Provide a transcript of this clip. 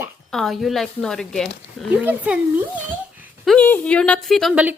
Ah, you like Norge. You can send me. You're not fit on balik.